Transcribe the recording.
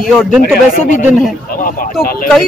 और दिन तो वैसे भी दिन है, तो कई।